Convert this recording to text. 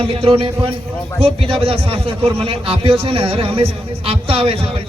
મિત્રોને પણ ખૂબ બીજા બધા સાથ સહકાર મને આપ્યો છે ને હર હંમેશ આપતા આવે છે. પણ.